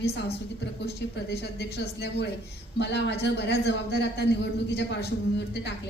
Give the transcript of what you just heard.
सांस्कृतिक प्रकोष्ठचे प्रदेशाध्यक्ष असल्यामुळे मला माझ्या बऱ्याच जबाबदाऱ्या आता निवडणुकीच्या पार्श्वभूमीवर ते टाकल्या.